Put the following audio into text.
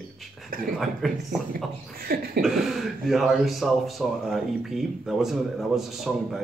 The Higher Self. The Higher Self song, EP. That was a song.